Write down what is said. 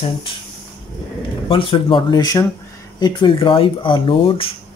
Pulse width modulation. It will drive a load.